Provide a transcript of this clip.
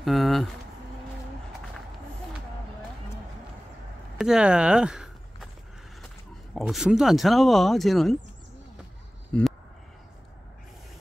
가자. 숨도 안 차나 봐, 쟤는.